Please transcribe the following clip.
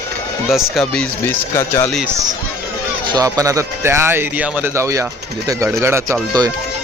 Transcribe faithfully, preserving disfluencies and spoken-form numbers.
दस का बीस, बीस का चालीस. सो आपण आता त्या एरियामध्ये जाऊया जिथे गडगडा चालतोय.